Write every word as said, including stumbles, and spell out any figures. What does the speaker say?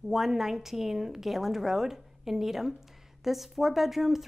one nineteen Gayland Road in Needham. This four bedroom,